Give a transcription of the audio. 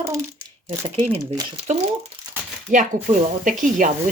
І отакий він вийшов. Тому я купила отакі яблучка.